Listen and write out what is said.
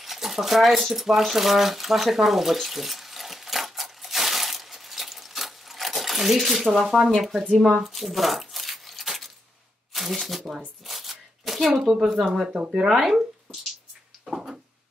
По краешек вашей коробочки. Лишний целлофан необходимо убрать. Лишний пластик. Таким вот образом мы это убираем.